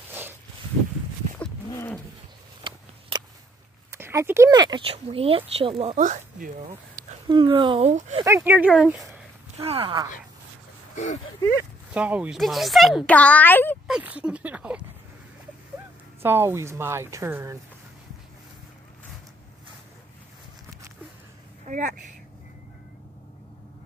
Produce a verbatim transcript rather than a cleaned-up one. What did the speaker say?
I think he meant a tarantula. Yeah. No. All right, your turn. Ah. It's always my Did you say turn. guy? No. It's always my turn. I got.